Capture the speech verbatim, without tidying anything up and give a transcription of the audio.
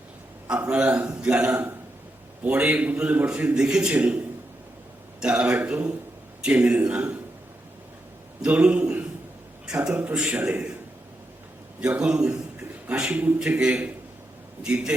আপনারা যারা পরে বুদ্ধদেব ভট্টাচার্য দেখেছেন তারা হয়তো চেনেন না। ধরুন সাতাত্তর সালে যখন কাশীপুর থেকে জিতে।